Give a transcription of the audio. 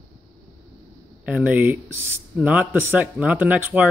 And not the next wire.